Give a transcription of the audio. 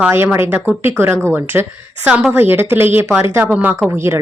காயமடைந்த குட்டி குரங்கு ஒன்று சம்பவ இடத்திலேயே பரிதாபமாக உயிரிழந்தது.